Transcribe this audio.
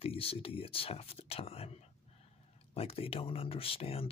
These idiots half the time. Like they don't understand.